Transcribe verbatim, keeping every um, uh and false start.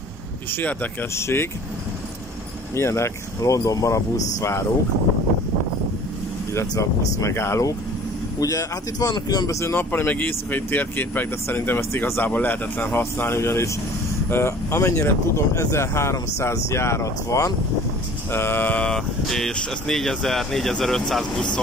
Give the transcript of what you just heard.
Kis érdekesség, milyenek Londonban a buszvárók, illetve a buszmegállók. Ugye, hát itt vannak különböző nappali meg éjszakai térképek, de szerintem ezt igazából lehetetlen használni, ugyanis uh, amennyire tudom, ezerháromszáz járat van, uh, és ezt négyezer-négyezer-ötszáz buszon.